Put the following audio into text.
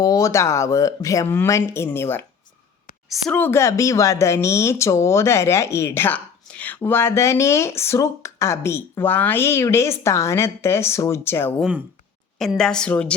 ഹോതാവ്, ബ്രഹ്മൻ എന്നിവർ. സൃഗഭി വദനേ ചോദര ഇഢ. വദനേ സൃക് അഭി, വായയുടെ സ്ഥാനത്ത് സൃജവും. എന്താ സൃജ?